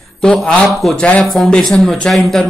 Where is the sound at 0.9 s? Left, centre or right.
Centre.